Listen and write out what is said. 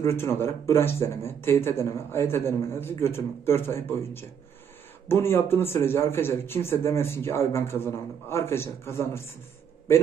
Rutin olarak branş deneme, TYT deneme, AYT denemelerinizi götürmek 4 ay boyunca. Bunu yaptığınız sürece arkadaşlar kimse demesin ki abi ben kazanamadım. Arkadaşlar kazanırsınız.